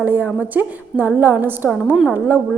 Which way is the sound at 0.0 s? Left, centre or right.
Right.